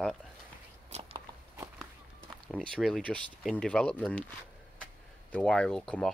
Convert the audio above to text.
And it's really just in development. The wire will come off.